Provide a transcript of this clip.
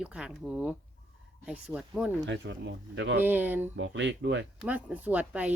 อยู่ข้างหู ให้สวดมนต์ ให้สวดมนต์แล้วก็ แม่น บอกเลขด้วย มาสวดไป